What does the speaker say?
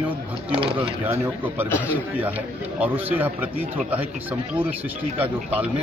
योग, भक्ति योग और ज्ञान योग को परिभाषित किया है और उससे यह प्रतीत होता है कि संपूर्ण सृष्टि का जो तालमेल।